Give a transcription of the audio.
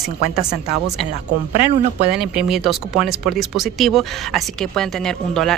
50 centavos en la compra en uno. Pueden imprimir dos cupones por dispositivo, así que pueden tener $1.